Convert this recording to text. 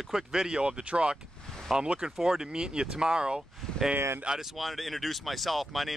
A quick video of the truck. I'm looking forward to meeting you tomorrow, and I just wanted to introduce myself. My name